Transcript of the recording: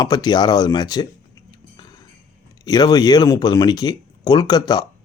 46வது match இரவு 7:30 மணிக்கு கொல்கத்தா.